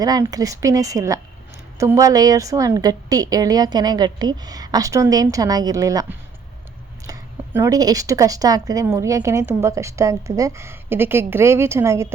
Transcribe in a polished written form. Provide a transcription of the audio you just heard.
And crispiness ಇಲ್ಲ, ತುಂಬ layers and ಗಟ್ಟಿ, ಎಳಿಯೋಕೆನೆ ಗಟ್ಟಿ, ಅಷ್ಟೊಂದೇನು ಚೆನ್ನಾಗಿರಲಿಲ್ಲ. ನೋಡಿ ಎಷ್ಟು ಕಷ್ಟ ಆಗ್ತಿದೆ ಮುರಿಯೋಕೆನೆ, ತುಂಬ ಕಷ್ಟ ಆಗ್ತಿದೆ. ಇದಕ್ಕೆ ಗ್ರೇವಿ ಚೆನ್ನಾಗಿತ್ತು.